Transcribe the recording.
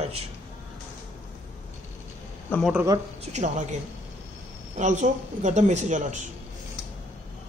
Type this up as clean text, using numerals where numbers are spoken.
The motor got switched on again, and also we got the message alerts.